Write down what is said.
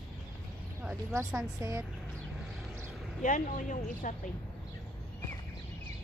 Oh, di ba sunset? Yan o yung isa te.